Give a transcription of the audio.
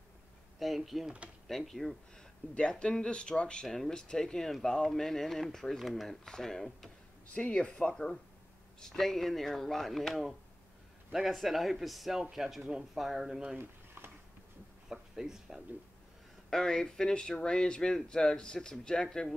Thank you. Thank you. Death and destruction, risk-taking, involvement, and imprisonment. So, see you, fucker. Stay in there and rot in hell. Like I said, I hope his cell catches on fire tonight. Fuck face. Alright, finished arrangement, sits objective.